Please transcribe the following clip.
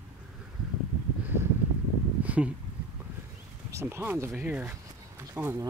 There's some ponds over here. I was going in the